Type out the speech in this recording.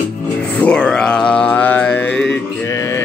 For I